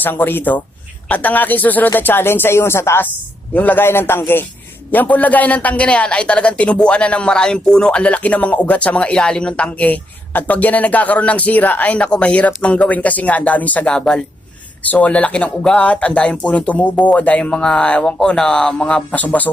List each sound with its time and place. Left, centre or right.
0.0 s speech: left
3.5 s speech: left
3.8 s speech: left
4.9 s a man's voice: left
13.9 s a man's voice: centre
17.5 s a man's voice: centre
19.1 s speech: left